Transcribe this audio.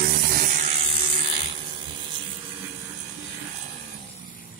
(no speech)